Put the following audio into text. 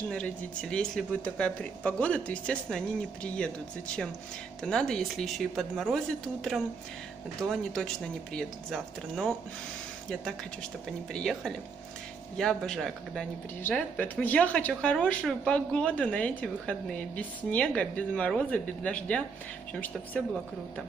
Родители. Если будет такая погода, то, естественно, они не приедут. Зачем это надо? Если еще и подморозит утром, то они точно не приедут завтра. Но я так хочу, чтобы они приехали. Я обожаю, когда они приезжают, поэтому я хочу хорошую погоду на эти выходные. Без снега, без мороза, без дождя. В общем, чтобы все было круто.